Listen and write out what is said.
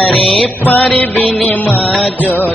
रे परबिन।